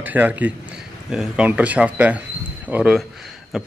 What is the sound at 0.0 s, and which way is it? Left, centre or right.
Speech, right.